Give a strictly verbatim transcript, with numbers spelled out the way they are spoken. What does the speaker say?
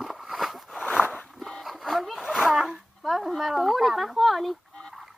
เอามันวิ่งปลาว่ามาลอง โอ้นี่ปลาข้อนี่